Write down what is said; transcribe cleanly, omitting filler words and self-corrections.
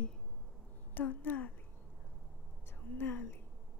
到那里，从那里。